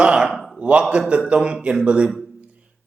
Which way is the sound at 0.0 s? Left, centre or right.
Right.